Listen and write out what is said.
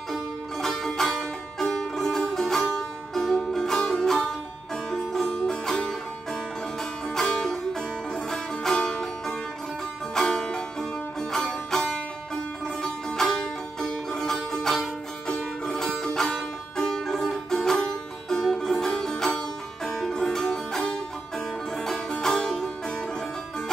(no speech)